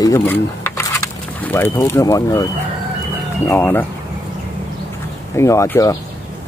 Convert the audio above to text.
Cho mình quậy thuốc nha mọi người. Ngò đó, thấy ngò chưa?